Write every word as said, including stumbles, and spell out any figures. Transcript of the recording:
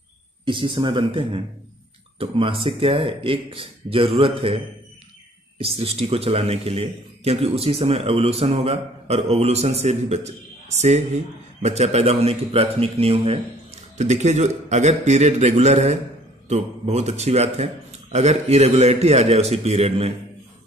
इसी समय बनते हैं। तो मासिक क्या है, एक जरूरत है इस सृष्टि को चलाने के लिए, क्योंकि उसी समय ओवुलेशन होगा और ओवुलेशन से भी बच्चे से ही बच्चा पैदा होने की प्राथमिक नींव है। तो देखिए, जो अगर पीरियड रेगुलर है तो बहुत अच्छी बात है, अगर इरेगुलरिटी आ जाए उसी पीरियड में।